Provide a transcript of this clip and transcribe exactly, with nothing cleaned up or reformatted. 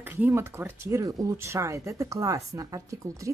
Климат квартиры улучшает. Это классно. Артикул